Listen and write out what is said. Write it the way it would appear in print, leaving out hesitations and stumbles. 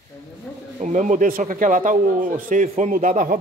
O mesmo modelo, só que aquela lá tá o, você foi mudada a roda.